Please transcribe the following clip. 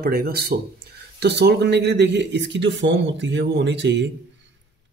पड़ेगा सोल्व। तो सोल्व करने के लिए देखिए इसकी जो फॉर्म होती है वो होनी चाहिए।